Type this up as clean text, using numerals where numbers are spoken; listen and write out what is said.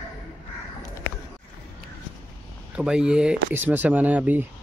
तो भाई ये इसमें से मैंने अभी।